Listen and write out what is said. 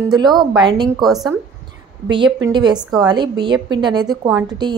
ఇందులో బైండింగ్ కోసం బియ్యపిండి వేసుకోవాలి. బియ్యపిండి అనేది క్వాంటిటీ.